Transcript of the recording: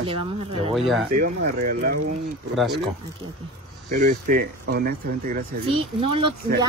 Le vamos a regalar. Le voy a Sí, vamos a regalar un frasco. Aquí, aquí. Pero honestamente, gracias a Dios. Sí, no lo, ya.